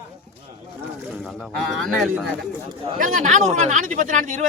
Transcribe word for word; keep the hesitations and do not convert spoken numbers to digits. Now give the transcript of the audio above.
அண்ணா எழுதிருக்காங்க. கேளுங்க, நானூறு ரூபா, நானூத்தி பத்து, நானூத்தி இருபது.